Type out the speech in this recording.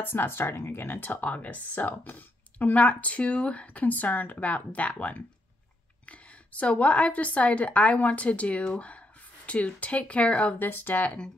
That's not starting again until August, so I'm not too concerned about that one. So what I've decided I want to do to take care of this debt and